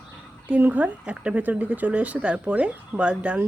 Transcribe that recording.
3 ঘর, একটা ভেতর দিকে চলে এসে তারপরে বা ডান।